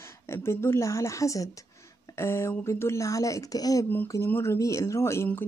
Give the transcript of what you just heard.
بتدل على حسد، وبتدل على اكتئاب ممكن يمر بيه الرائي، ممكن.